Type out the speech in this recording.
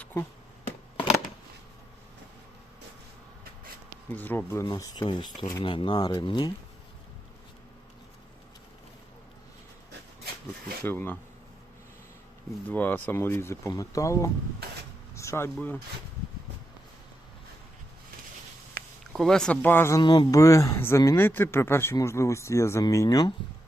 Зроблено з цієї сторони на ремні. Прикрутив на два саморізи по металу з шайбою. Колеса бажано би замінити. При першій можливості я заміню.